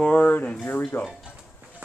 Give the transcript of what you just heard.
And here we go.